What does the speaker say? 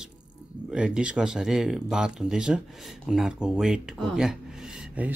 Discuss अरे, बात हुँदैछ उनीहरूको वेटको क्या है।